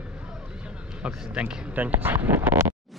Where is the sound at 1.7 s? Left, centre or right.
Right.